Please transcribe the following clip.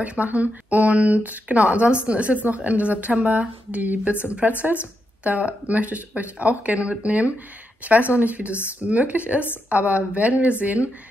Euch machen. Und genau, ansonsten ist jetzt noch Ende September die Bits and Pretzels. Da möchte ich euch auch gerne mitnehmen. Ich weiß noch nicht, wie das möglich ist, aber werden wir sehen.